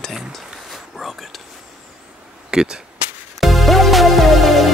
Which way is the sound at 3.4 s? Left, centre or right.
Centre.